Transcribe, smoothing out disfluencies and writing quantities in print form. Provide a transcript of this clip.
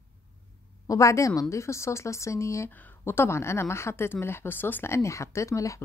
وبعدين منضيف الصوص للصينية. وطبعا أنا ما حطيت ملح بالصوص لأني حطيت ملح.